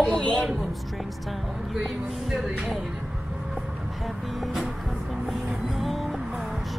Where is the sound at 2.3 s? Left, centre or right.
Centre.